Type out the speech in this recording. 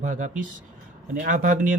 ભાગ આપીશ અને આ ભાગની.